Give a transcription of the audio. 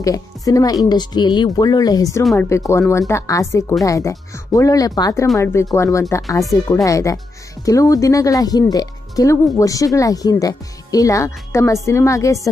Cinema ಇಂಡಸ್ಟ್ರಿಯಲ್ಲಿ ಒಳ್ಳೊಳ್ಳೆ ಹೆಸರು ಮಾಡಬೇಕು ಅನ್ನುವಂಥ ಆಸೆ ಕೂಡ ಇದೆ, ಒಳ್ಳೊಳ್ಳೆ ಪಾತ್ರ ಮಾಡಬೇಕು ಅನ್ನುವಂಥ ಆಸೆ ಕೂಡ ಇದೆ. ಕೆಲವು ದಿನಗಳ ಹಿಂದೆ, ಕೆಲವು ವರ್ಷಗಳ ಹಿಂದೆ ಇಳಾ ತಮ್ಮ ಸಿನಿಮಾಗೆ.